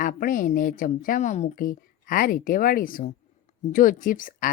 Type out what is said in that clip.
આપણે એને ચમચામાં મૂકી આ રીતે વાળીશું. જો ચિપ્સ.